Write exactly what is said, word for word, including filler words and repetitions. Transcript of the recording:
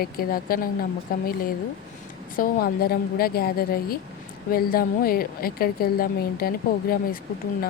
ఎక్కేదాకా నాకు నమ్మకమే లేదు. సో అందరం కూడా గ్యాదర్ అయ్యి వెళ్దాము, ఎక్కడికి వెళ్దాం ఏంటని ప్రోగ్రామ్ వేసుకుంటున్నాము.